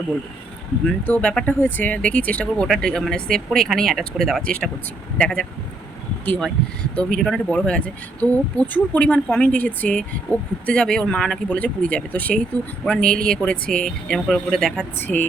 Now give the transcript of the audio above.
বলবো। তো ব্যাপারটা হয়েছে, দেখি চেষ্টা করবো ওটা মানে সেভ করে এখানেই অ্যাটাচ করে দেওয়ার চেষ্টা করছি, দেখা যাক কী হয়। তো ভিডিওটা অনেকটা বড় হয়ে গেছে। তো প্রচুর পরিমাণ কমেন্ট এসেছে, ও ঘুরতে যাবে, ওর মা নাকি বলেছে পুরী যাবে, তো সেহেতু ওরা নেল ইয়ে করেছে, এরকম করে করে দেখাচ্ছে।